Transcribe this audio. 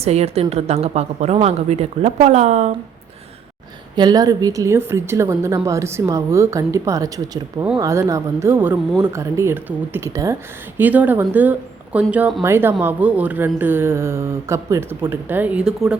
செய்யறதுன்றது தாங்க பார்க்க போகிறோம். வாங்க வீடியோக்குள்ளே போகலாம். எல்லோரும் வீட்லேயும் ஃப்ரிட்ஜில் வந்து நம்ம அரிசி மாவு கண்டிப்பாக அரைச்சி வச்சுருப்போம். அதை நான் வந்து ஒரு 3 கரண்டி எடுத்து ஊற்றிக்கிட்டேன். இதோட வந்து கொஞ்சம் மைதா மாவு ஒரு 2 கப்பு எடுத்து போட்டுக்கிட்டேன். இது கூட.